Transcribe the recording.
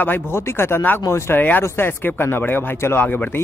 भाई बहुत ही खतरनाक मॉन्स्टर है यार, उससे एस्केप करना पड़ेगा भाई। चलो आगे बढ़ते हैं।